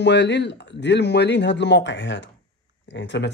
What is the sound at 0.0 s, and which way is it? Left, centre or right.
Speech, left.